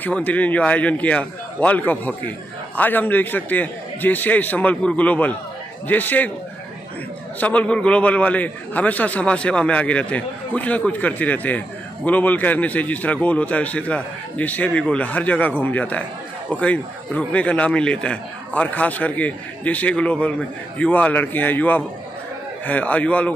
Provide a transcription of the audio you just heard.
मुख्यमंत्री ने जो आयोजन किया world cup hockey, आज हम देख सकते हैं जैसे संबलपुर ग्लोबल, जैसे संबलपुर ग्लोबल वाले हमेशा समाज सेवा में आगे रहते हैं, कुछ ना कुछ करते रहते हैं। ग्लोबल कहने से जिस तरह गोल होता है उसी तरह जैसे भी गोल हर जगह घूम जाता है, वो कहीं रुकने का नाम ही लेता है। और ख़ास करके जैसे ग्लोबल में युवा लड़के हैं, युवा है और युवा लोग।